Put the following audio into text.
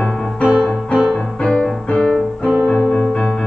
(no speech)